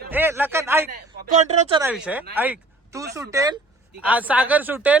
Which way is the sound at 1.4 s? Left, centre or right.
Right.